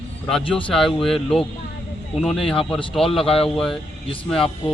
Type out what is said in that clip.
राज्यों से आए हुए लोग, उन्होंने यहाँ पर स्टॉल लगाया हुआ है, जिसमें आपको।